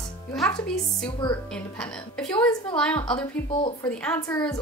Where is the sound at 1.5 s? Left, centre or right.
Centre.